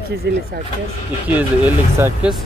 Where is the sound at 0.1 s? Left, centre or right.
Right.